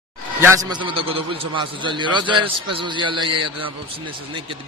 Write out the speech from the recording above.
Γεια σας, είμαστε με τον Κοντοπούλη της ομάδας του Jolly Rogers. Πες μας δύο λόγια για την απόψινή σας νίκη και την